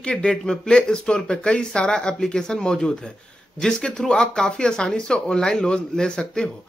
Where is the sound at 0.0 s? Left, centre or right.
Centre.